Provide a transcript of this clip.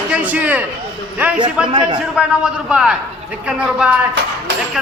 81, 82, 85 रुपये, 90 रुपये, 91 रुपये, 91.